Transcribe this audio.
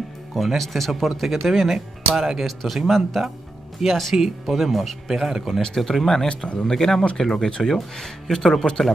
con este soporte que te viene para que esto se imanta y así podemos pegar con este otro imán esto a donde queramos, que es lo que he hecho yo. Yo esto lo he puesto en la